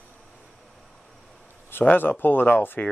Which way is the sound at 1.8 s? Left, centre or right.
Left.